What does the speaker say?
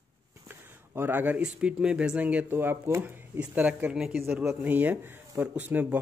और अगर स्पीड में भेजेंगे तो आपको इस तरह करने की ज़रूरत नहीं है, पर उसमें।